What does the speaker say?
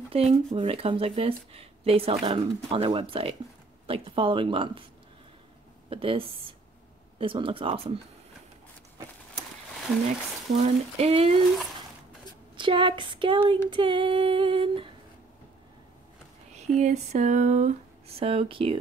Thing, when it comes like this, they sell them on their website like the following month. But this one looks awesome. The next one is Jack Skellington. He is so, so cute.